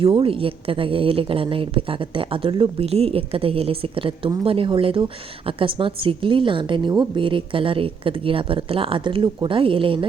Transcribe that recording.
7 ಎಕ್ಕದ ಎಲೆಗಳನ್ನು ಇಡಬೇಕಾಗತ್ತೆ. ಅದರಲ್ಲೂ ಬಿಳಿ ಎಕ್ಕದ ಎಲೆ ಸಿಕ್ಕರೆ ತುಂಬಾ ಒಳ್ಳೆಯದು. ಅಕಸ್ಮಾತ್ ಸಿಗಲಿಲ್ಲ ಅಂದರೆ ನೀವು ಬೇರೆ ಕಲರ್ ಎಕ್ಕದ ಗಿಡ ಬರುತ್ತಲ್ಲ, ಅದರಲ್ಲೂ ಕೂಡ ಎಲೆಯನ್ನು.